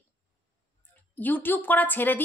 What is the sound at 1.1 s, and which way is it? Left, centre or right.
A woman's voice, left.